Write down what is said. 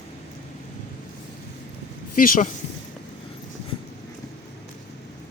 Фіша.